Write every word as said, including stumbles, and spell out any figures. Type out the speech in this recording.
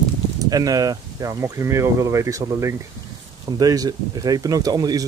En uh, ja, mocht je er meer over willen weten, ik zal de link van deze reep en ook de andere I S O.